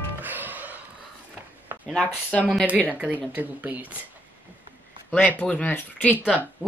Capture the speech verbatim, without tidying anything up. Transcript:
Onako se samo nerviram kad igram te glupe igrice. Lepo uzmem nešto, čitam.